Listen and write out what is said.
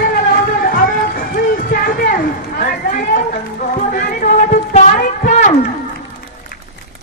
Along with other three champions are running to hand it over to Tariq Khan.